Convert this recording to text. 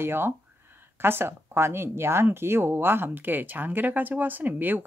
가서 관인 양기호와 함께 장기를 가지고 왔으니 매우.